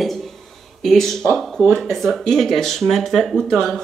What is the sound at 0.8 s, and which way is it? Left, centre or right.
Speech, centre.